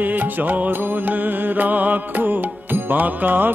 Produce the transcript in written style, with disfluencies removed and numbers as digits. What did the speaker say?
চরণ রাখো বাঁকা।